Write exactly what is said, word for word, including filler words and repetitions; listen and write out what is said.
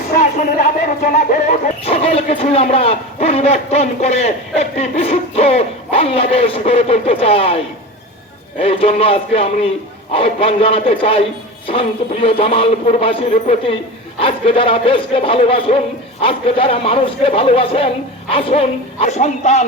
শাসনের আবর্জনা গড়ে ওঠে, সকল কিছুই আমরা পরিবর্তন করে একটি বিশুদ্ধ বাংলাদেশ গড়ে তুলতে চাই। এই জন্য আজকে আমি আহ্বান জানাতে চাই শান্তপ্রিয় জামালপুরবাসীর প্রতি, আজকে যারা দেশকে ভালোবাসুন, আজকে যারা মানুষকে ভালোবাসেন, আসুন আর সন্তান।